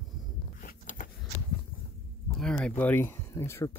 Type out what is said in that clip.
All right, buddy. Thanks for